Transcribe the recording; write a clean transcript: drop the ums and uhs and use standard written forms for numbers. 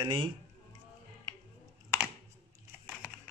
Ini.